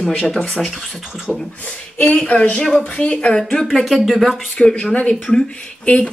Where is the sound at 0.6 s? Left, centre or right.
Centre.